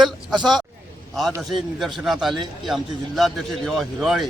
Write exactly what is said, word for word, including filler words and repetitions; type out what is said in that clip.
असा. आज असे निदर्शनात आले की आमचे जिल्हाध्यक्ष देवा हिरवाळे.